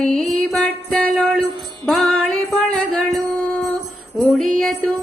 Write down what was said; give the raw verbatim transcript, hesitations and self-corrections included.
ಈ ಬಟ್ಟಲೊಳು ಬಾಳೆ ಪಳಗಳು ಉಡಿಯತು.